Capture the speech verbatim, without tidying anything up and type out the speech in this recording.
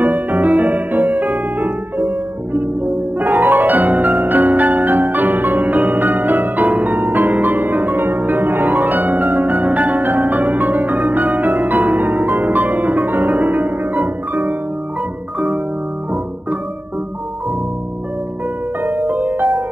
(no speech)